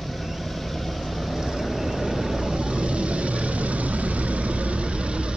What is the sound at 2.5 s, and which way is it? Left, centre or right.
Vehicle, right.